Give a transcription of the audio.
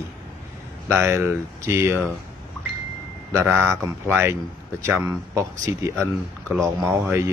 ដែលជាតារាកំប្លែងប្រចាំប៉ុស្តិ៍ CTN កន្លងមកហើយ។